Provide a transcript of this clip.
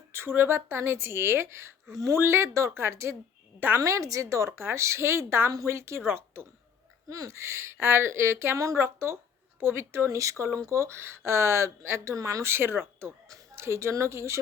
ছুড়েবার তানে যে মূল্যের দরকার, যে দামের যে দরকার, সেই দাম হইল কি রক্ত। আর কেমন রক্ত? পবিত্র নিষ্কলঙ্ক একজন মানুষের রক্ত। সেই জন্য কি?